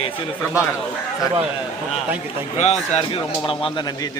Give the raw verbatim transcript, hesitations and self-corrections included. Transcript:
Prabhakaran. Thank you, thank you. Prabhakaran சாருக்கு ரொம்ப மனமார்ந்த நன்றியை.